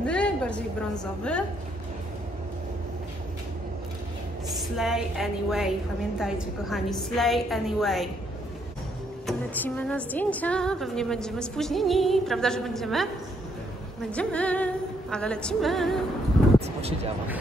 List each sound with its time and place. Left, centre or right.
0.0 s a woman's voice: centre
4.6 s a woman's voice: centre
9.2 s a woman's voice: centre
14.1 s a woman's voice: centre
16.5 s vehicle: centre